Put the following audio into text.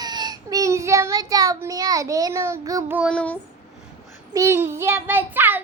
ബിൻസിയമ്മ ചമ്മി അതേ നോക്ക് പോന്നു. ബിൻസിയമ്മ.